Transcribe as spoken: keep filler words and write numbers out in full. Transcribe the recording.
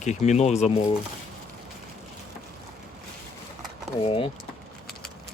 Таких міног замовив. О.